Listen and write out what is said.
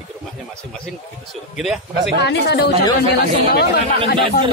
Ke rumahnya masing-masing begitu sudah. Gitu ya. Makasih. Pak Anies ada ucapan bela sungkawa nggak, Pak? Ada.